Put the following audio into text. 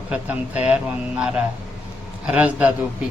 प्रथम तयार होणारा रसधातू.